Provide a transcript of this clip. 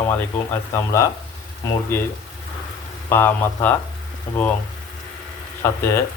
আলাইকুম। আজকে আমরা মুরগির পা, মাথা এবং সাথে।